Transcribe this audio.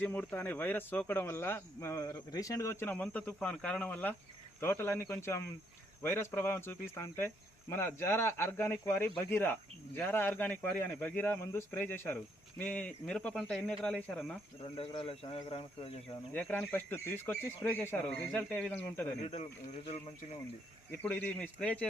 ముడత అనే వైరస్ సోకడం వల్ల రీసెంట్గా వచ్చిన మొంత తుఫాను కారణం వల్ల తోటలన్నీ కొంచెం వైరస్ ప్రభావం చూపిస్తా అంటే మన జారా ఆర్గానిక్ వారి బగీరా, జారా ఆర్గానిక్ వారి అనే బగీరా మందు స్ప్రే చేశారు. మీ మిరప పంట ఎన్ని ఎకరాలు వేశారన్న? 2 ఎకరాలు వేసాను. ఎకరానికి స్ప్రే చేశాను. ఎకరానికి ఫస్ట్ తీసుకొచ్చి స్ప్రే చేశారు. రిజల్ట్ ఏ విధంగా ఉంటుంది? రిజల్ట్ మంచిగానే ఉంది. ఇప్పుడు ఇది మీ స్ప్రే.